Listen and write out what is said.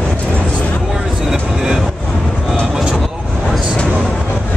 Some chords, and then we did a bunch of low chords.